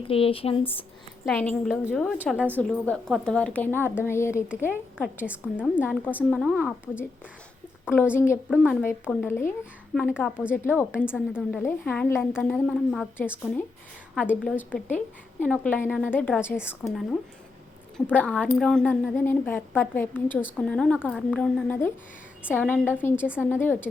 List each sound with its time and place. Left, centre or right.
0.1 s speech: left
1.2 s a woman's voice: centre
2.6 s a woman's voice: centre
4.7 s a woman's voice: centre
8.1 s a woman's voice: centre
8.4 s a woman's voice: centre
10.5 s a woman's voice: centre
10.9 s a woman's voice: centre
11.6 s a woman's voice: centre
14.3 s a woman's voice: centre
14.5 s a woman's voice: centre
17.9 s a woman's voice: centre